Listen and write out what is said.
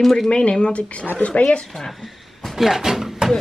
Die moet ik meenemen, want ik slaap dus bij Jesse vanavond. Ja.